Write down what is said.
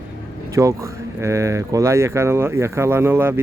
Çok kolay yakalanılabilir.